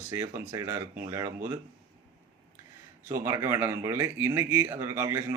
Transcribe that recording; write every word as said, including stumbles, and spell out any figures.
Safe and சைடாக இருக்கும் விளையாடும் போது. ஸோ மறக்க வேண்டாம் நண்பர்களே. இன்றைக்கி அதோட கால்குலேஷன்.